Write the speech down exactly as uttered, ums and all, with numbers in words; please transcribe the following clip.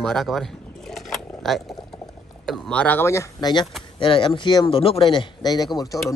Mở ra các bác này. Đấy, em mở ra các bác nhá. Đây nhá. Đây là em khi em đổ nước vào đây này, đây đây có một chỗ đổ.